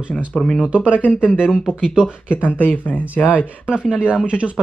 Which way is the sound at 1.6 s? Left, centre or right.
Right.